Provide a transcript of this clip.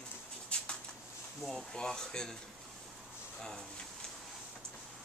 More Bachel.